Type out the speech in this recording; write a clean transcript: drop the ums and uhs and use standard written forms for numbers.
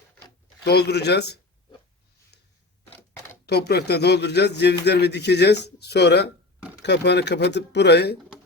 Dolduracağız. Toprakla dolduracağız. Cevizlerimi dikeceğiz. Sonra kapağını kapatıp burayı